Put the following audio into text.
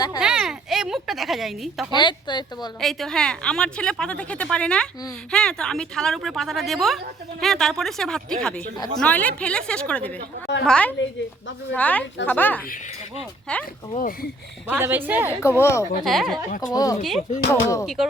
হ্যাঁ, এই মুখটা দেখা যায়নি তখন। এই তো, এই তো বলো। এই তো, হ্যাঁ, আমার ছেলে পাতাতে খেতে পারে না। হ্যাঁ, তো আমি থালার উপরে পাতাটা দেবো, হ্যাঁ, তারপরে সে ভাতটি খাবে, নইলে ফেলে শেষ করে দেবে। ভাই, ভাই খাবা? হ্যাঁ, খিদা পাইছে? কবো। হ্যাঁ, কি কি করবো?